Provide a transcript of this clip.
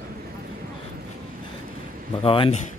ഭഗവാന്റെ.